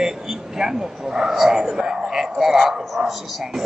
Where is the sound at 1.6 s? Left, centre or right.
Centre.